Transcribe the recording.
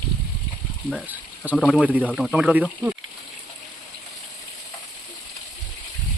ব্যাস, তার সঙ্গে টমেটো দিতে হবে, টমেটোটা দিয়ে দাও।